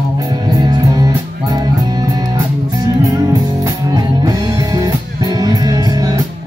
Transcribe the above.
On the dance floor, right underneath high heel shoes. And when you're ready to quit, baby, you can slip.